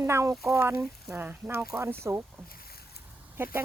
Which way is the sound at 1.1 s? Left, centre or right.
Right.